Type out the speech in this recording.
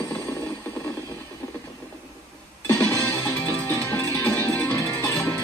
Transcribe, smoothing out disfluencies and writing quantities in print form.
(no speech)